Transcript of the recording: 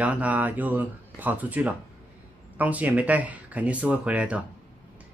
然后他又跑出去了，东西也没带，肯定是会回来的。